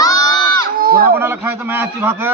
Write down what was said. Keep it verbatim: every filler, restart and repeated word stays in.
कोणाकोणाला खायचं माझ्या हातची भाकर?